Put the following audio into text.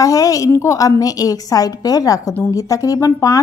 है। इनको अब मैं एक साइड पे रख दूंगी। तकरीबन 5